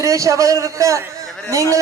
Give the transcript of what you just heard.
സുരേഷ് അവർക്ക് നിങ്ങൾ.